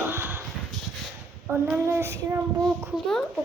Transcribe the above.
Annemler eskiden bu okulda.